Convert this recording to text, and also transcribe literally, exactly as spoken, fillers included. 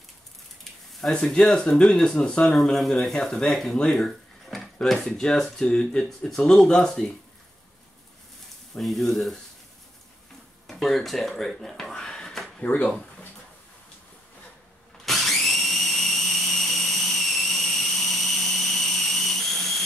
I suggest, I'm doing this in the sunroom and I'm gonna have to vacuum later, but I suggest to, it's, it's a little dusty when you do this. Where it's at right now. Here we go.